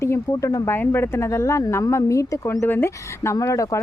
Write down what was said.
பூட்டனும் பயன்படுத்தினதெல்லாம் நம்ம மீட்டு கொண்டு வந்து நம்மளோட.